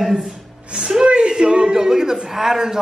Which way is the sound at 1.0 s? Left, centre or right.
Right.